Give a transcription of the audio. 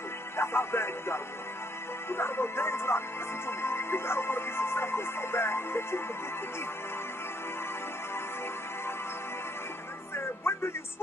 That's how bad you gotta want it. You gotta go days without, listen to me, you gotta want to be successful so bad that you forget to eat. And they said, when do you sleep?